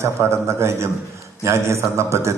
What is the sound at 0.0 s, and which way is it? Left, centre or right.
A man's voice, right.